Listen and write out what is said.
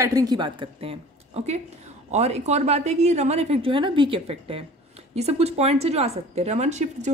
Scattering की बात करते हैं। ओके, और एक और बात है कि रमन इफेक्ट जो है ना वीक इफेक्ट है। ये सब कुछ पॉइंट्स है जो आ सकते हैं। रमन शिफ्ट जो